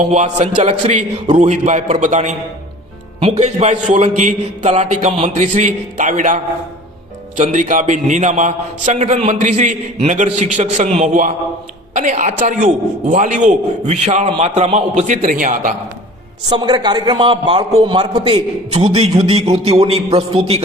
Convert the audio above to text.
મહુવા સંચાલક શ્રી રોહિતભાઈ પરબતાણી, મુકેશભાઈ સોલંકી તલાટી કમ મંત્રી શ્રી તાવેડા, ચંદ્રિકાબેન નીનામા સંગઠન મંત્રી શ્રી નગર શિક્ષક સંઘ મહુવા અને આચાર્યો, વાલીઓ વિશાળ માત્રામાં ઉપસ્થિત રહ્યા હતા. સમગ્ર કાર્યક્રમમાં બાળકો મારફતે જુદી જુદી કૃતિઓની પ્રસ્તુતિ.